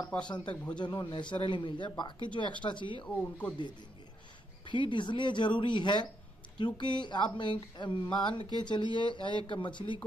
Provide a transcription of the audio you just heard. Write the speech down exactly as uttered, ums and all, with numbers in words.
Percent तक भोजन हो नेचुरली मिल जाए, बाकी जो एक्स्ट्रा चाहिए वो उनको दे देंगे। फीड इसलिए ज़रूरी है क्योंकि आप मान के चलिए एक मछली को।